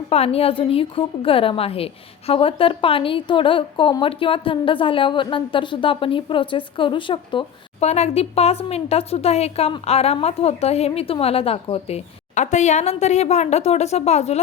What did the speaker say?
पाणी अजूनही खूप गरम आहे. हवं तर पाणी थोडं कोमट किंवा थंड झाल्यावर नंतरसुद्धा आपण ही प्रोसेस करू शकतो, पण अगदी 5 मिनिटात सुद्धा हे काम आरामात होतं हे मी तुम्हाला दाखवते. आता यानंतर हे भांडं थोडंसं बाजूला.